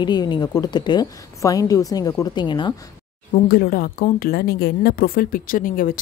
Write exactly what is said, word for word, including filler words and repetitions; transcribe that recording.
ID நீங்கள் கொடுத்துட்டு find use நீங்கள் கொடுத்தீங்கன்னா உங்களோட அக்கௌண்ட்டில் நீங்கள் என்ன ப்ரொஃபைல் பிக்சர் நீங்கள் வச்சு.